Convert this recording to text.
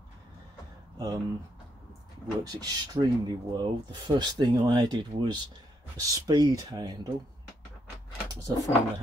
Works extremely well. The first thing I added was a speed handle. So I find the